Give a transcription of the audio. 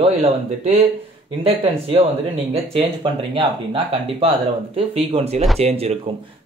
இல்லை வந்துட்டு இண்டக்டன்ஸையோ வந்துட்டு நீங்கள் சேஞ்ச் பண்ணுறீங்க அப்படின்னா கண்டிப்பாக அதில் வந்துட்டு ஃப்ரீக்வன்சியில் சேஞ்ச் இருக்கும்.